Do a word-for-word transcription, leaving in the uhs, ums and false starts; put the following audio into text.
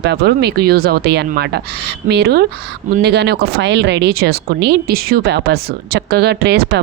Paper మీకు use అవుతాయి అన్నమాట. మీరు ముందుగానే ఒక ఫైల్ రెడీ చేసుకుని టిష్యూ పేపర్స్ చక్కగా ట్రేస్ పేపర్.